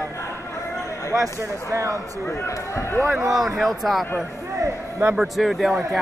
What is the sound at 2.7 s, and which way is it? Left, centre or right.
Speech, left.